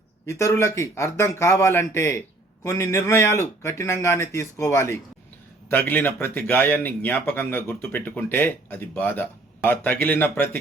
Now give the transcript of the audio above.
ఇతరులకి అర్థం కావాలంటే కొన్ని నిర్ణయాలు కఠినంగానే తీసుకోవాలి. తగిలిన ప్రతి గాయాన్ని జ్ఞాపకంగా గుర్తుపెట్టుకుంటే అది బాధ. ఆ తగిలిన ప్రతి